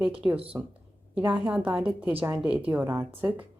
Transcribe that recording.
Bekliyorsun. İlahi adalet tecelli ediyor artık.